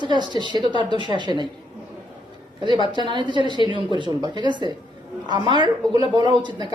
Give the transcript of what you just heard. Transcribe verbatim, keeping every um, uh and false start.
আসছে সে তো তার দোষে আসে নাই। কাজে বাচ্চা না নিতে চাইলে সেই নিয়ম করে চলবা, ঠিক আছে? আমার ওগুলো বলা উচিত না।